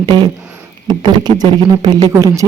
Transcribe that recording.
అంటే ఇద్దరికి జరిగిన పెళ్లి గురించి.